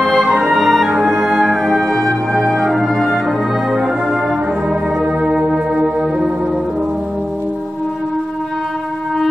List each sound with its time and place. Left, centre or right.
0.0 s music: centre
3.1 s music: centre